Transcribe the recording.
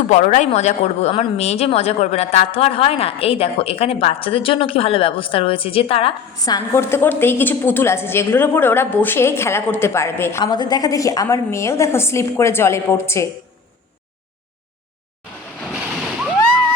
বড়রাই মজা করব, আমার মেয়ে যে মজা করবে না তা তো আর হয় না। এই দেখো এখানে বাচ্চাদের জন্য কি ভালো ব্যবস্থা রয়েছে, যে তারা স্নান করতে করতেই কিছু পুতুল আছে যেগুলোর উপরে ওরা বসে খেলা করতে পারবে। আমাদের দেখা দেখি আমার মেয়েও দেখো স্লিপ করে জলে পড়ছে।